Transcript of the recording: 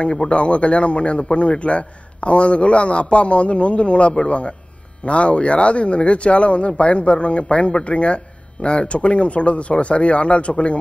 வாங்கி போட்டு அவங்க கல்யாணம் பண்ணி அந்த பொண்ணு வீட்டில் அவங்க அதுக்குள்ள அந்த அப்பா அம்மா வந்து நொந்து நூலாக போயிடுவாங்க. நான் யாராவது இந்த நிகழ்ச்சியால் வந்து பயன்பெறணுங்க, பயன்பெற்றீங்க, நான் சொக்கலிங்கம் சொல்கிறது சரி, ஆண்டாள் சொக்கலிங்கம்.